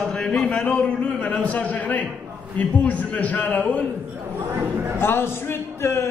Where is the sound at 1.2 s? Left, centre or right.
Left.